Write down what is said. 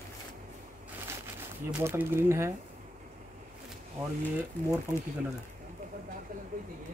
ये bottle green है और ये मोर पंखी कलर है।